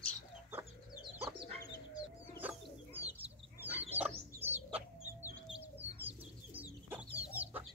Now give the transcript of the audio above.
(no speech)